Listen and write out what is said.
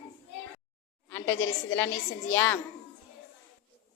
ஆண்டோஜெரிஸ், இதெல்லாம் நீ செஞ்சியா?